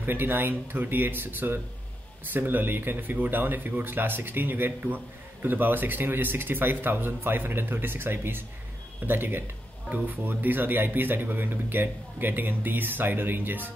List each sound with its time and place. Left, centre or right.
0.0 s speech: right